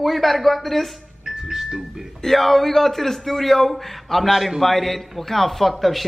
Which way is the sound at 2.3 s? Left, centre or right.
Centre.